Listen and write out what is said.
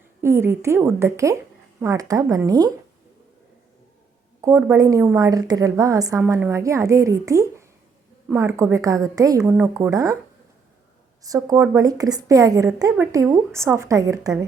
ಈ ರೀತಿ ಉದ್ದಕ್ಕೆ ಮಾಡ್ತಾ ಬನ್ನಿ. ಕೋಡ್ಬಳೆ ನೀವು ಮಾಡಿರ್ತೀರಲ್ವ ಸಾಮಾನ್ಯವಾಗಿ, ಅದೇ ರೀತಿ ಮಾಡ್ಕೋಬೇಕಾಗುತ್ತೆ ಇವನ್ನು ಕೂಡ. ಸೊ ಕೋಡ್ಬಳೆ ಕ್ರಿಸ್ಪಿಯಾಗಿರುತ್ತೆ, ಬಟ್ ಇವು ಸಾಫ್ಟಾಗಿರ್ತವೆ.